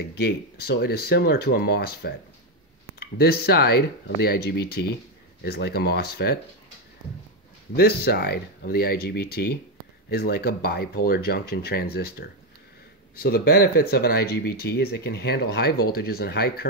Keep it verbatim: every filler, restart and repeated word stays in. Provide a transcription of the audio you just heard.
Gate. So it is similar to a MOSFET. This side of the I G B T is like a MOSFET. This side of the I G B T is like a bipolar junction transistor. So the benefits of an I G B T is it can handle high voltages and high currents.